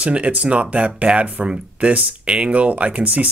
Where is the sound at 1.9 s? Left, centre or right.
Right.